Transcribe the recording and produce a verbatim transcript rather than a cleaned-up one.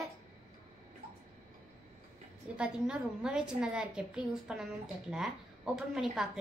இது பார்த்தீங்கன்னா ரொம்பவே சின்னதாக இருக்குது. எப்படி யூஸ் பண்ணணும்னு தெரியல. ஓப்பன் பண்ணி பார்க்கலாம்.